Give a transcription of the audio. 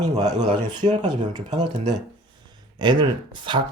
거야. 이거 나중에 수열까지 배우면 좀 편할 텐데 n을 4.